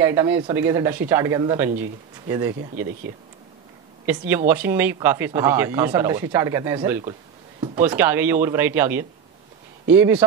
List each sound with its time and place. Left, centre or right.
0.0 s speech: centre
4.0 s speech: centre